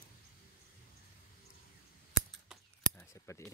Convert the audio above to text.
Nah, seperti ini.